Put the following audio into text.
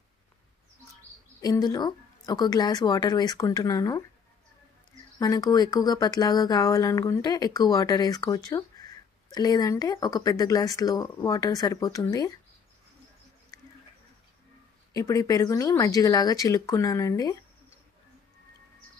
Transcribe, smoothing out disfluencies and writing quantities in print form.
ఇందులో ఒక glass water వేసుకుంటున్నాను. మనకు ఎక్కువగా పతలాగా కావాలనుకుంటే ఎక్కువ వాటర్ వేసుకోవచ్చు, లేదంటే ఒక పెద్ద గ్లాస్లో వాటర్ సరిపోతుంది. ఇప్పుడు ఈ పెరుగుని మజ్జిగలాగా చిలుక్కున్నానండి.